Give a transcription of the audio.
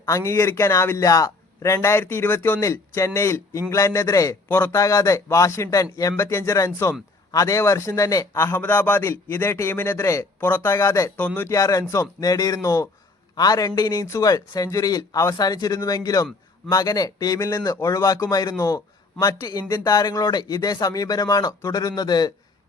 അംഗീകരിക്കാനാവില്ല. 2021-ൽ ചെന്നൈയിൽ ഇംഗ്ലണ്ടിനെതിരെ പുറത്താകാതെ വാഷിംഗ്ടൺ 85 റൺസും അതേ വർഷം തന്നെ അഹമ്മദാബാദിൽ ഇതേ ടീമിനെതിരെ പുറത്താകാതെ 96 റൺസും നേടിയിരുന്നു. ആ രണ്ട് ഇന്നിങ്സുകൾ സെഞ്ചുറിയിൽ അവസാനിച്ചിരുന്നുവെങ്കിലും മകനെ ടീമിൽ നിന്ന് ഒഴിവാക്കുമായിരുന്നു. മറ്റ് ഇന്ത്യൻ താരങ്ങളോട് ഇതേ സമീപനമാണ് തുടരുന്നത്.